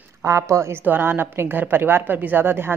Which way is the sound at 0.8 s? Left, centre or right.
Right.